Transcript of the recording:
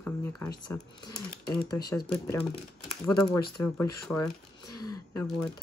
Мне кажется, это сейчас будет прям в удовольствие большое. Вот.